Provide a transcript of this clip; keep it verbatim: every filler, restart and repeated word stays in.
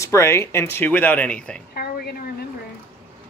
Spray and two without anything. How are we gonna remember?